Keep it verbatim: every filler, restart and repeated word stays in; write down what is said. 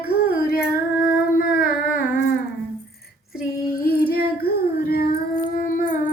Raghurama Shri Raghurama.